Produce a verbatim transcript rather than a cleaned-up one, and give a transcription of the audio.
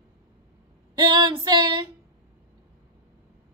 You know what I'm saying?